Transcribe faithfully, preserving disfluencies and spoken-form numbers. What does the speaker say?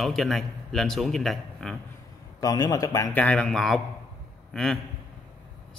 Trên này lên xuống trên đây. Đó. Còn nếu mà các bạn cài bằng một à,